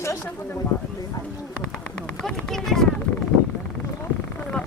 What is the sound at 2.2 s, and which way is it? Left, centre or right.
Speech, centre.